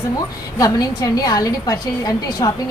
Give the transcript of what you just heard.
గమనించండి. Already purchase అంటే shopping.